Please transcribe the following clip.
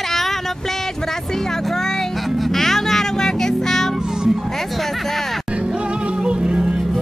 I don't have no flash, but I see y'all great. I don't know how to work it, so that's what's up.